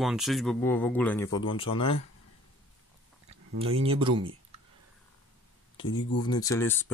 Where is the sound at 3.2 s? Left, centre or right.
Centre.